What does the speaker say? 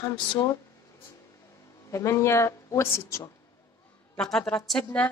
5، 8 و6. لقد رتبنا.